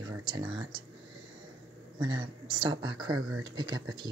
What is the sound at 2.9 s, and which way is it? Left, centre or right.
Speech, right.